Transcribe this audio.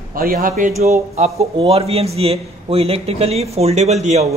और यहाँ पे जो आपको ORVMs दिए वो इलेक्ट्रिकली फोल्डेबल दिया हुआ।